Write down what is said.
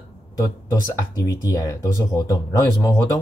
都是 aktiviti 来的，都是活动。然后有什么活动？